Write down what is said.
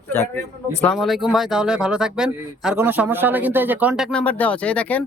যাক, আসসালামু আলাইকুম ভাই, তাহলে ভালো থাকবেন। আর কোনো সমস্যা হলে কিন্তু এই যে কন্ট্যাক্ট নাম্বার দেওয়া আছে, এই দেখেন।